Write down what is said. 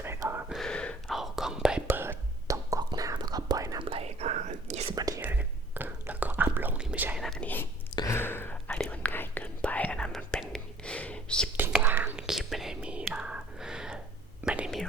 เอากล้องไปเปิดตรงก๊อกน้ำแล้วก็ปล่อยน้ำไหล20 นาทีอะไรเนี่ยแล้วก็อัพลงนี่ไม่ใช่นะอันนี้มันง่ายเกินไปอันนั้นมันเป็น คลิปทิ้งร้างคลิปไม่ได้มี